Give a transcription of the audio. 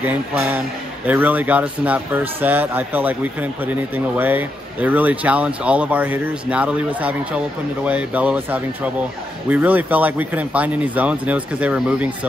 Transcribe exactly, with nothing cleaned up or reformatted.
Game plan. They really got us in that first set. I felt like we couldn't put anything away. They really challenged all of our hitters. Natalie was having trouble putting it away. Bella was having trouble. We really felt like we couldn't find any zones, and it was because they were moving so